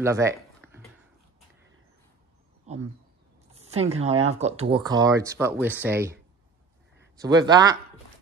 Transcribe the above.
Love it. I'm thinking I have got door cards, but we'll see. So with that,